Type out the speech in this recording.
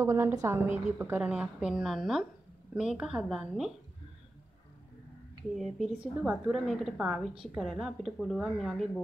ඔයගොල්ලන්ට සංවේදී උපකරණයක් පෙන්වන්නම්. මේක හදන්නේ පිරිසිදු වතුර මේකට පාවිච්චි කරලා අපිට පුළුවන් මේ වගේ.